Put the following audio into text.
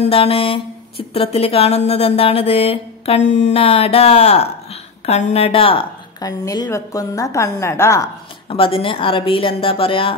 എന്താണ് ചിത്രത്തിൽ കാണുന്നത്? എന്താണിത്? കണ്ണട. കണ്ണട, കണ്ണിൽ വെക്കുന്ന കണ്ണട. അപ്പൊ അതിന് അറബിയിൽ എന്താ പറയാ?